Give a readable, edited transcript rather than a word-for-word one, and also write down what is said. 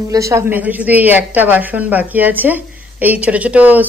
এগুলো সব মেজে শুধু এই একটা বাসন বাকি আছে। এই ছোট ছোট।